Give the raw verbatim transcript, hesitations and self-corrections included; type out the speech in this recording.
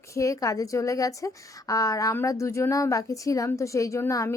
খেয়ে কাজে চলে গেছে, আর আমরা দুজনা বাকি ছিলাম, তো সেই জন্য আমি।